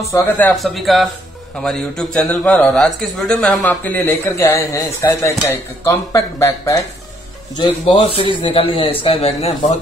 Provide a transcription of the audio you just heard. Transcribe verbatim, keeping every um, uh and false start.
स्वागत है आप सभी का हमारे यूट्यूब चैनल पर। और आज की इस वीडियो में हम आपके लिए लेकर के आए हैं स्काई बैग का एक कॉम्पैक्ट बैकपैक, जो एक बहुत सीरीज निकाली है स्काई बैग ने। बहुत।